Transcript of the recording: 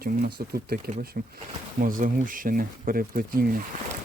У нас отут таке, бачимо, загущене переплетіння.